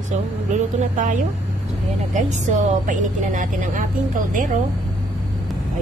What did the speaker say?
So, magluluto na tayo. So, ayan na guys. So, painitin na natin ang ating kaldero.